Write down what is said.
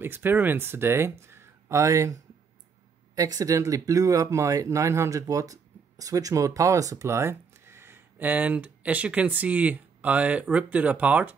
Experiments today. I accidentally blew up my 900 watt switch mode power supply, and as you can see, I ripped it apart.